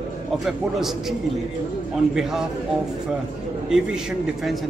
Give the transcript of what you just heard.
Of Apollo Steel on behalf of Aviation Defense and